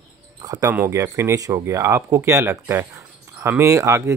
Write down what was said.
ख़त्म हो गया, फिनिश हो गया। आपको क्या लगता है हमें आगे?